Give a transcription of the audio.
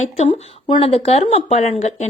அனைத்தும் உனது கர்ம பலன்கள்.